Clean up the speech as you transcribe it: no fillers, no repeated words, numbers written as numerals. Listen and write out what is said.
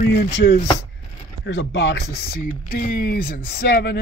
Inches. Here's a box of CDs and 7